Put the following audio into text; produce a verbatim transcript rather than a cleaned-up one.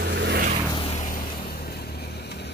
(no speech)